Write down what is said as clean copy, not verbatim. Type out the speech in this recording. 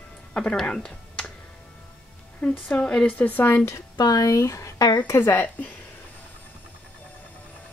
Up and around. And so it is designed by Eric Cazet.